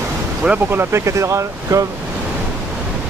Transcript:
Voilà pourquoi on l'appelle Cathédrale Cove.